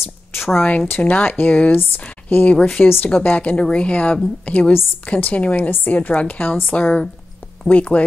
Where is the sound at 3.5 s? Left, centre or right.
Left.